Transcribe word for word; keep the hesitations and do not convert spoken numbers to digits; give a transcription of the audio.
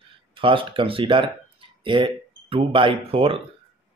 First consider a two by four.